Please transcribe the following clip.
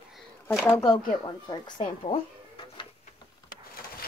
Like, I'll go get one, for example.